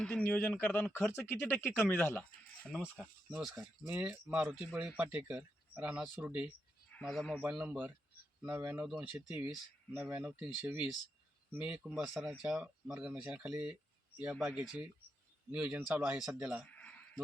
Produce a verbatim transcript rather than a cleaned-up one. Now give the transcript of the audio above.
ते नियोजन करताना खर्च किती टक्के कमी झाला? नमस्कार. नमस्कार, मी मारुती बळी पाटेकर, राहणार सुरडी. माझा मोबाईल नंबर नव्याण्णव दोनशे तेवीस नव्याण्णव तीनशे वीस. मी कुंभार सरांच्या मार्गदर्शनाखाली या बागेचे नियोजन चालू आहे सध्याला.